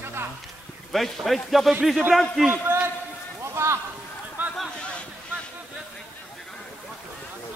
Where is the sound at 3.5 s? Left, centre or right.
Right.